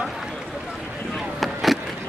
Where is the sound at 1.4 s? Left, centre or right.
Centre.